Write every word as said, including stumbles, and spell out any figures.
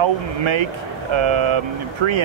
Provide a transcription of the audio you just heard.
Make um, pre.